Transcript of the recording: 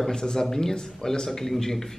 Com essas abinhas, olha só que lindinha que fica.